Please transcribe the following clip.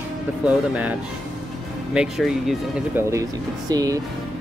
the flow of the match. Make sure you're using his abilities. You can see.